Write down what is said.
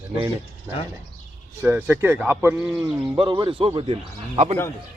नाही नाही नाही नाही. शक्य आहे का? आपण बरोबर आहे, सोबत आहे ना. आपण.